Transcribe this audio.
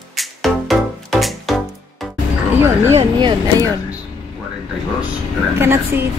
Ayun, yun, yun, ayun. 42 Cannot see it.